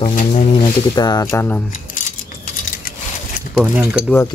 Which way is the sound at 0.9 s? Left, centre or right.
Centre.